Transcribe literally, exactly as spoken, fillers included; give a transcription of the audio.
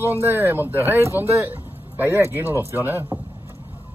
Son de Monterrey, son de Bahía de Kino los ostiones.